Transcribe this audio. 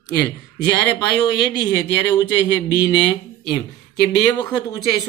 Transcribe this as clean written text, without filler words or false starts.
L. જ્યારે પાયો એડી છે ત્યારે ઊંચાઈ છે બી ને એમ, કે બે વખત ઊંચાઈ.